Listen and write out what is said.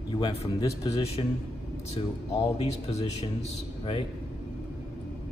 You went from this position to all these positions, right?